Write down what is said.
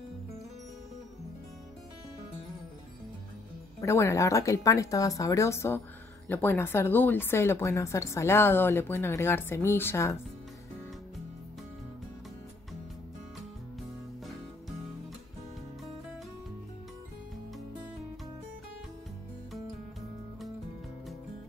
Pero bueno, la verdad que el pan estaba sabroso. Lo pueden hacer dulce, lo pueden hacer salado, le pueden agregar semillas.